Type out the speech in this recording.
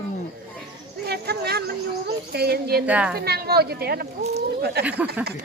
มันเฮ็ดทำงานมันอยู่มันใจเย็นๆ จ้ะ ไปนั่งเว้าอยู่แถวนั้นพูด